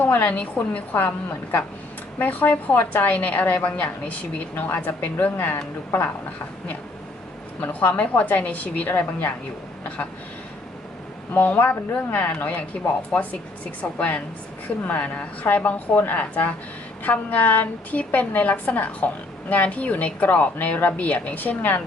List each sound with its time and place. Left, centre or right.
0.0 s a woman's voice: left
7.6 s a woman's voice: left
11.3 s a woman's voice: left